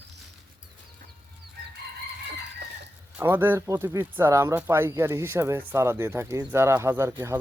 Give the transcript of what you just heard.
আমাদের প্রতি পিস চারা আমরা পাইকারি হিসাবে চারা দিয়ে থাকি। যারা হাজার কি হাজার।